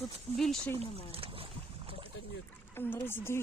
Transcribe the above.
Тут більше й немає. Друзі, дивіться.